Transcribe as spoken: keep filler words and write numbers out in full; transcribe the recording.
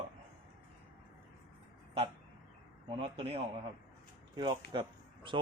ตัด หัวน็อตตัวนี้ออกนะครับ ที่ล็อกกับโซ่